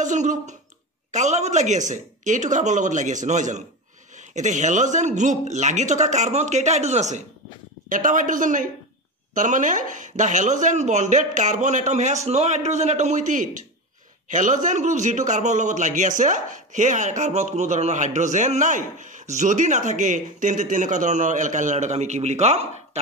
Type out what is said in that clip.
Halogen group কাৰ লগত লাগি আছে? এইটো কাৰ্বনৰ লগত লাগি আছে, নহয় জানো? এতিয়া হেল'জেন গ্ৰুপ লাগি থকা কাৰ্বনত কেইটা হাইড্ৰজেন আছে? এটাও হাইড্ৰজেন নাই। তাৰমানে the halogen bonded carbon atom has no hydrogen atom with it. Halogen group যিটো কাৰ্বনৰ লগত লাগি আছে, সেই কাৰ্বনত কোনো ধৰণৰ হাইড্ৰজেন নাই। যদি নাথাকে, তেন্তে তেনেকুৱা ধৰণৰ এলকাইল হেলাইডক আমি কি বুলি ক'ম?